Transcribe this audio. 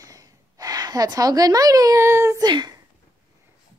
That's how good my day is.